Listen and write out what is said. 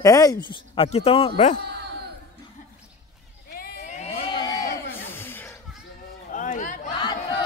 ¡Ey! Aquí estamos, ¿ves?